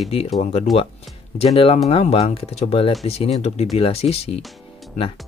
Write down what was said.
Di ruang kedua. Jendela mengambang, kita coba lihat di sini untuk di bilah sisi. Nah,